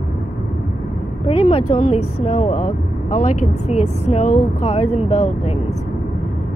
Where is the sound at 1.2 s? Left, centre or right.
Left.